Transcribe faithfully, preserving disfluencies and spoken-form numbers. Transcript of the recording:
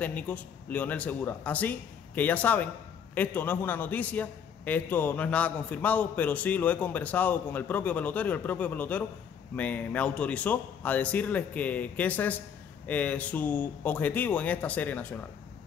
Técnicos, Leonel Segura. Así que ya saben, esto no es una noticia, esto no es nada confirmado, pero sí lo he conversado con el propio pelotero y el propio pelotero me, me autorizó a decirles que, que ese es eh, su objetivo en esta serie nacional.